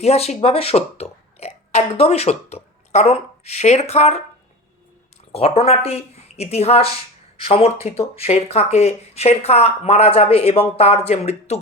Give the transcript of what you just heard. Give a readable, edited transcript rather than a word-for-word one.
ঐতিহাসিকভাবে সত্য, একদমই সত্য। কারণ শের খাঁর ঘটনাটি ইতিহাস সমর্থিত। শের খাঁ মারা যাবে এবং তার যে মৃত্যু।